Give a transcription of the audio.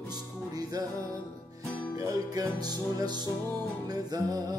Oscuridad me alcanzó la soledad.